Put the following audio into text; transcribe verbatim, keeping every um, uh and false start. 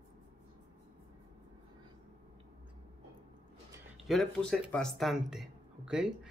Yo le puse bastante, ¿ok?